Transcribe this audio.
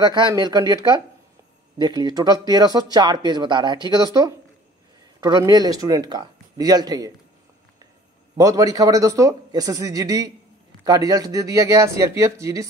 रखा है male candidate का, देख लीजिए टोटल 1304 पेज बता रहा है। ठीक है दोस्तों, total male student का रिजल्ट है ये। बहुत बड़ी खबर है दोस्तों, SSC GD का रिजल्ट दे दिया गया है, CRPF GD।